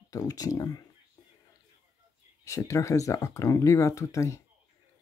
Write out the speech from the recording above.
To ucinam. Się trochę zaokrągliła tutaj.